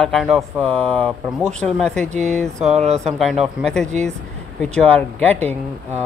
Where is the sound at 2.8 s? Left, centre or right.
Right.